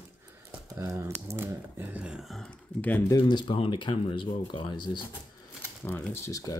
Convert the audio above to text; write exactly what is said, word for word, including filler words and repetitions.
Um, where is it? Again, doing this behind the camera as well, guys, is... Right, let's just go.